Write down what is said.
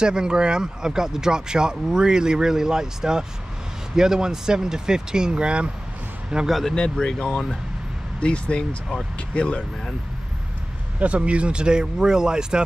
7 gram, I've got the drop shot, really, really light stuff. The other one's 7 to 15 gram, and I've got the Ned rig on. These things are killer, man. That's what I'm using today, real light stuff.